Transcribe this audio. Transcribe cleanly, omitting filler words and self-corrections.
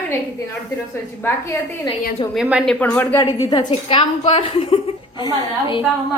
નાખી હતી ને અડધી રસોઈ હજી બાકી હતી ને અહીંયા જો મહેમાનને પણ વળગાડી દીધા છે કામ પર. અમારે આવું કામ.